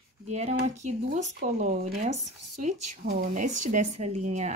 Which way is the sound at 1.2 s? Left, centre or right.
Right.